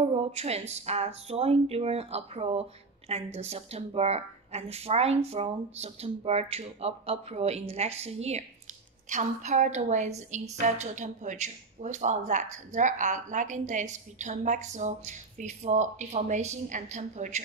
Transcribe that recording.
Overall trends are thawing during April and September and frying from September to April in the next year. Compared with in situ temperature, we found that there are lagging days between maximum before deformation and temperature.